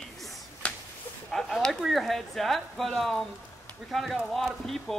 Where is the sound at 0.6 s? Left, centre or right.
Centre.